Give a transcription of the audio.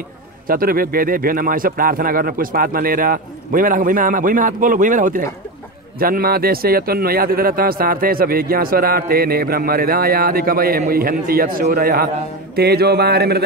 चतुर्भ्यो वेदेभ्यो नमः। यसो प्रार्थना गर्न पुष्पात्मा लिएर भुइँमा राख्नु, भुइँमा आमा, भुइँमा हात बोलो, भुइँमा राख्नु। जन्मादेश्य यतोन्वयातितरतः सार्थे स विज्ञास्वरार्थे ने ब्रह्महृदायादिकवये मुह्यन्ति यत्सूरयः तेजो वारिमृद।